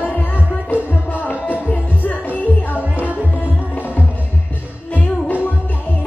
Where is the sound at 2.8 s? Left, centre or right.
Right.